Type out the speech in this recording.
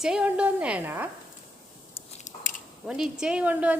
ഇച്ചൈ കൊണ്ടുവന്നേണാ? മോന്റെ ഇച്ചൈ കൊണ്ടുവന്ന.